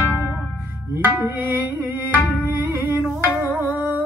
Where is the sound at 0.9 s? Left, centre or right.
Right.